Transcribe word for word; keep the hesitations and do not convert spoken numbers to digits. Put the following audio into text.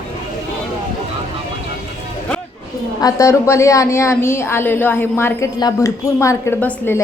आता रुपाली आणि आम्ही आलेलो आहे मार्केटला. भरपूर मार्केट बसलेलं.